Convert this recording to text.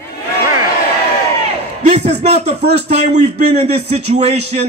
This is not the first time we've been in this situation.